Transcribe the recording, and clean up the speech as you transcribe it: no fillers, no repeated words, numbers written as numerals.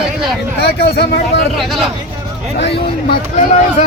ಇಂಥ ಕೆಲಸ ಮಾಡಬಾರ್ದು. ಮಕ್ಕಳೆಲ್ಲ.